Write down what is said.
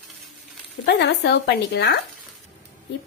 இப்போ நம்ம சர்வ் பண்ணிக்கலாம்.